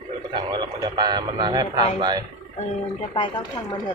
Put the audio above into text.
ไม่ไปถังไว้หรอกมันจะปลามันมาแค่ผ่านไป เออมันจะไปก็ช่างมันเถอะ